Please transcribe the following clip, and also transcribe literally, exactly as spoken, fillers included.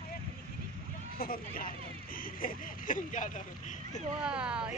Enggak dong. Enggak dong. Wow.